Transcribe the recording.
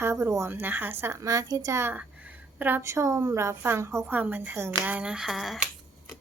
ภาพรวมนะคะ สามารถที่จะ รับชมรับฟังเพื่อความบันเทิงได้นะคะ